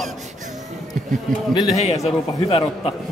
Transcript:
Vill du heja så ropa hyvä råtta.